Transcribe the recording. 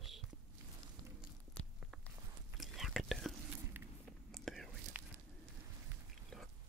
Locked. There we go. Look.